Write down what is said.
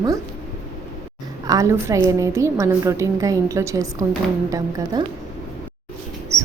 Aloo fry అనేది మనం రొటీన్గా ఇంట్లో చేసుకుంటూ ఉంటాం కదా.